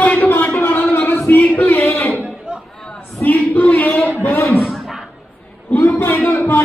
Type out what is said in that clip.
ആയിട്ട് പാട്ട് പാടാന്ന് പറഞ്ഞ C2A, C2A boys ഗ്രൂപ്പായിട്ട്.